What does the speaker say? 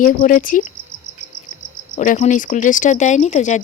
পড়েছি। ওর এখন স্কুল ড্রেসটা দেয়নি তো, যার।